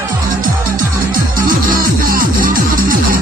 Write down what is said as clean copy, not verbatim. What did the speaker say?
(no speech)